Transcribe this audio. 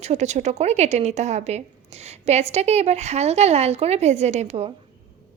ছোট ছোট করে কেটে নিতে হবে। পেঁয়াজটাকে এবার হালকা লাল করে ভেজে নেব।